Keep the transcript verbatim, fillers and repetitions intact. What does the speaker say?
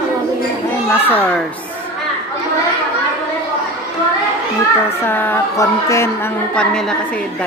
Dinosaurs. Dito sa Khon Kaen ang kwan nila kasi.